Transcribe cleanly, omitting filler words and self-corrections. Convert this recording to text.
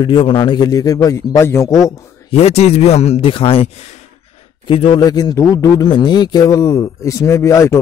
Video बनाने के लिए कि भाइयों को ये चीज़ भी हम दिखाएं कि जो, लेकिन दूध दूध में नहीं, केवल इसमें भी हाइट।